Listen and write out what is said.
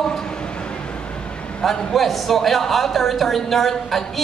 And west. So all territory north and